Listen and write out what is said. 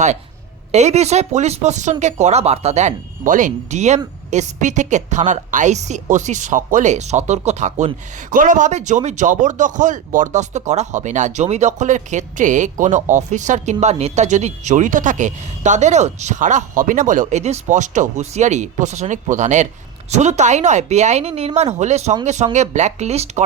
এই বিষয়ে পুলিশ প্রশাসনকে কড়া বার্তা দেন, বলেন ডিএম, এসপি থেকে থানার আইসি, ওসি সকলে সতর্ক থাকুন। কোনোভাবে জমি জবরদখল বরদাস্ত করা হবে না। জমি দখলের ক্ষেত্রে কোনো অফিসার কিংবা নেতা যদি জড়িত থাকে তাদেরও ছাড়া হবে না বলেও এদিন স্পষ্ট হুঁশিয়ারি প্রশাসনিক প্রধানের। শুধু তাই নয়, বেআইনি নির্মাণ হলে সঙ্গে সঙ্গে ব্ল্যাক লিস্ট।